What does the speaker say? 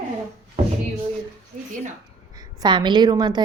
Family room ಅಂತ.